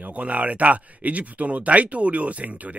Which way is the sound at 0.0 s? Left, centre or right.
Right.